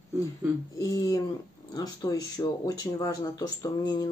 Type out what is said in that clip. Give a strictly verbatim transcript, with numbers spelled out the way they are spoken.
Угу. И что еще? Очень важно то, что мне не